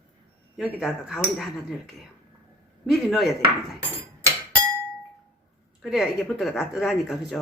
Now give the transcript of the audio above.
여기다가 가운데 하나 넣을게요. 미리 넣어야 됩니다. 그래야 이게 버터가 따뜻하니까, 그죠?